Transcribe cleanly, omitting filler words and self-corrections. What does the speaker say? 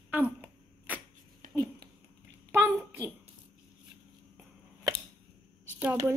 Pumpkin. Strawberry.